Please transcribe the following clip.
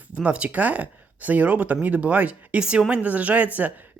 Вона втікає, стає роботом, її добивають, і в цей момент возряджається.